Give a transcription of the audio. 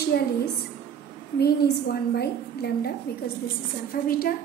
Is mean is 1 by lambda because this is alpha beta.